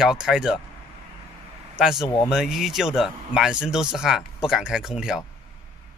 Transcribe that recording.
调开着，但是我们依旧的满身都是汗，不敢开空调。